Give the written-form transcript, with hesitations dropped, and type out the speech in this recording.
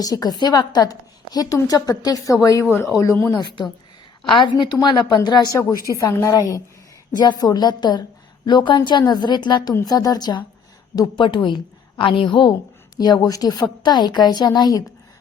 कसे वागतात हे तुमच्या प्रत्येक सवयीवर अवलंबून असतं. आज मी तुम्हाला 15 अशा गोष्टी सांगणार आहे, ज्या सोडल्या तर लोकांच्या नजरेतला तुमचा दर्जा दुप्पट होईल. आणि हो, या गोष्टी फक्त ऐकायच्या नाहीत.